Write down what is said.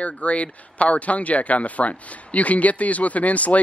Grade power tongue jack on the front. You can get these with an installation.